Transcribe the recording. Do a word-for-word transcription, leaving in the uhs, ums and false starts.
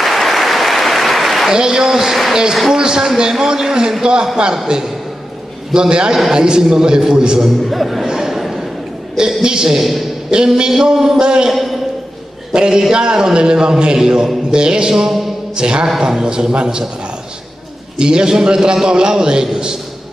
Ellos expulsan demonios en todas partes. Donde hay, ahí sí no los expulsan. Eh, dice, en mi nombre predicaron el evangelio. De eso se jactan los hermanos separados. Y es un retrato hablado de ellos.